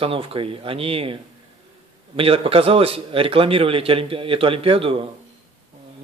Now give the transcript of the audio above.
Они, мне так показалось, рекламировали эту Олимпиаду.